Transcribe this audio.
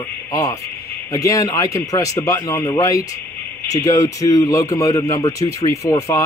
Off. Again, I can press the button on the right to go to locomotive number 2345.